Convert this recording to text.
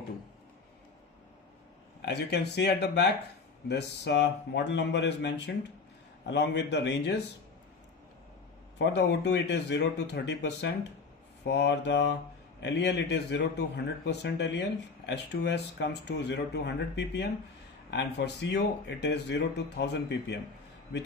O2. As you can see at the back, this model number is mentioned along with the ranges. For the O2 it is 0 to 30%, for the LEL it is 0 to 100% LEL, H2S comes to 0 to 100 ppm, and for CO it is 0 to 1000 ppm, which